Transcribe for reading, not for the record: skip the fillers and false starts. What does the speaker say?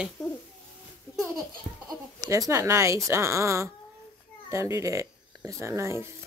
That's not nice. Uh-uh. Don't do that. That's not nice.